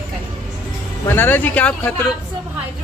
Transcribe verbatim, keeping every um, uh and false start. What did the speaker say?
मनारा जी, क्या आप खतरों सब।